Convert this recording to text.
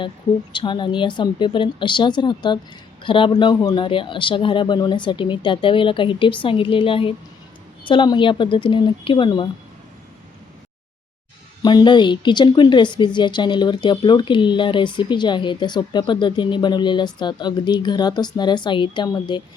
खूप छान आणि या संपेपर्यंत अशाच राहतात, खराब न होणाऱ्या अशा घाऱ्या बनवण्यासाठी मी त्या त्यावेळेला काही टिप्स सांगितलेल्या आहेत. चला मग या पद्धतीने नक्की बनवा. मंडळी, kitchen queen recipes या चॅनेलवरती अपलोड केलेल्या रेसिपी ज्या आहेत त्या सोप्या पद्धतीने बनवलेल्या असतात, अगदी घरात असणाऱ्या साहित्यामध्ये.